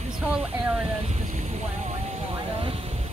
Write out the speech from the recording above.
This whole area is just boiling water.